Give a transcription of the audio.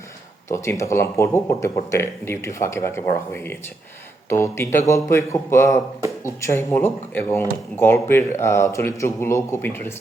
তো চিন্তা করলাম পড়বো, পড়তে পড়তে ডিউটির ফাঁকে ফাঁকে পড়া হয়ে গিয়েছে। তো তিনটা গল্পই খুব উৎসাহীমূলক এবং গল্পের চরিত্রগুলোও খুব ইন্টারেস্টিং।